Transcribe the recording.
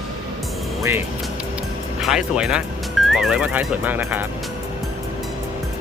โอ้ย ท้ายสวยนะ บอกเลยว่าท้ายสวยมากนะครับ